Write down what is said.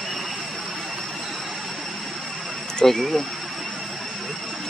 Cho chú luôn.